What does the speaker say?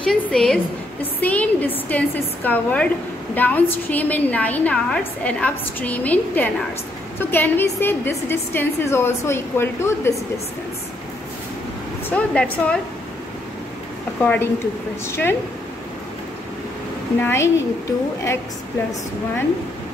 Question says the same distance is covered downstream in 9 hours and upstream in 10 hours. So can we say this distance is also equal to this distance? So that's all. According to question, 9 into x plus 1.